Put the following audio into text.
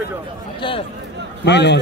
Mayli.